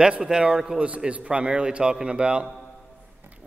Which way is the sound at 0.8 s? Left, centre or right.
Right.